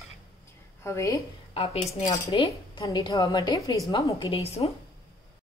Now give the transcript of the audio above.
હવે આ પેસ્ટને આપણે ઠંડી થવા માટે ફ્રીઝમાં મૂકી દઈશું.